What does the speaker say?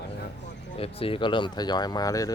FC ก็เริ่มทยอยมาเรื่อยๆ